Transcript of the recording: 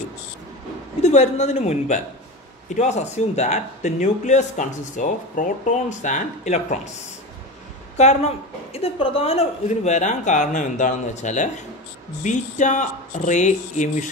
ഇത് വരുന്നതിന് മുൻപ് it was assumed that the nucleus consist of protons and electrons. കാരണം ഇത് പ്രധാന ഇതിന് വരാൻ കാരണം എന്താണെന്ന് വെച്ചാൽ ബീറ്റ റേ.